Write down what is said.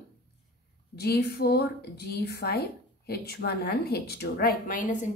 G4, G5, H1 and H2, right? Minus into